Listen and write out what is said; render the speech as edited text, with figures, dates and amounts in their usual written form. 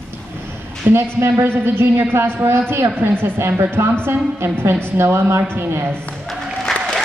The next members of the junior class royalty are Princess Amber Thompson and Prince Noah Martinez.